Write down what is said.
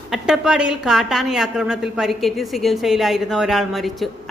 അട്ടപ്പാടിയിൽ കാട്ടാനയാക്രമണത്തിൽ പരിക്കേറ്റ് ചികിത്സയിലായിരുന്ന ഒരാൾ മരിച്ചു.